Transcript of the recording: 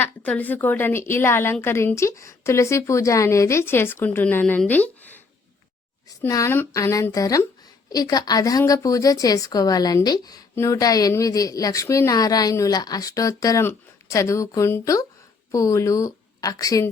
తులసి కోటని ఇలా అలంకరించి తులసి పూజ అనేది చేసుకుంటున్నానండి. స్నానం అనంతరం ఇక అధంగ పూజ చేసుకోవాలండి. 108 లక్ష్మీనారాయణుల అష్టోత్తరం చదువుకుంటూ పూలు, అక్షింతలు.